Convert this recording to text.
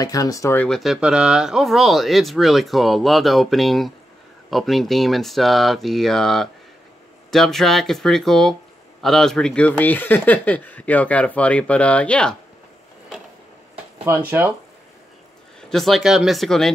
Kind of story with it, but overall, it's really cool. Love the opening theme and stuff. The dub track is pretty cool. I thought it was pretty goofy, you know, kind of funny, but yeah, fun show. Just like Mystical Ninja.